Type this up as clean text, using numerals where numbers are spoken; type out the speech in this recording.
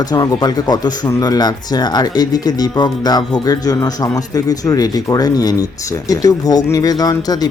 আমার গোপালকে কত সুন্দর লাগছে। আর এদিকে দীপক দা ভোগের জন্য সমস্ত কিছু রেডি করে নিয়ে নিচ্ছে, কিন্তু ভোগ নিবেদনটা।